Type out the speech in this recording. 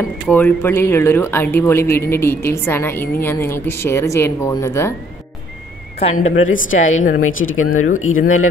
കോഴിപ്പള്ളിയിലുള്ളൊരു അടിപൊളി വീടിന്റെ ഡീറ്റെയിൽസാണ് ഇന്ന് ഞാൻ നിങ്ങൾക്ക് ഷെയർ ചെയ്യാൻ പോകുന്നത്. കണ്ടംപററി സ്റ്റൈലിൽ നിർമ്മിച്ചിരിക്കുന്നൊരു ഇരുനില